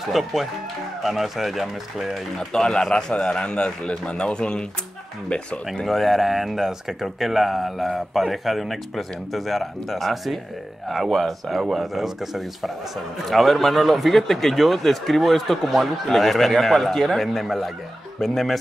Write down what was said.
Esto pues. Ah, no, ese ya mezclé ahí. A toda la raza de Arandas les mandamos un besote. Vengo de Arandas, que creo que la pareja de un expresidente es de Arandas. Ah, ¿sí? Aguas, aguas, aguas. De esos que se disfrazan. A ver, Manolo, fíjate que yo describo esto como algo que le gustaría a cualquiera. Véndemela, véndeme.